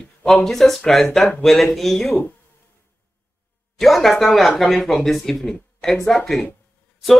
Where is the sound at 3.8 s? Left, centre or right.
Centre.